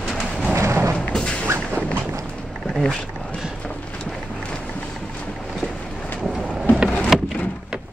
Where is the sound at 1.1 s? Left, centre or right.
Centre.